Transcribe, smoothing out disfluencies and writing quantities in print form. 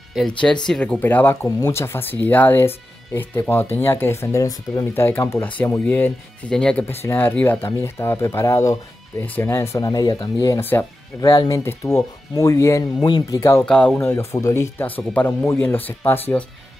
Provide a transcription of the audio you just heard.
El Chelsea recuperaba con muchas facilidades, cuando tenía que defender en su propia mitad de campo lo hacía muy bien, si tenía que presionar arriba también estaba preparado, presionar en zona media también, o sea, realmente estuvo muy bien, muy implicado cada uno de los futbolistas, ocuparon muy bien los espacios.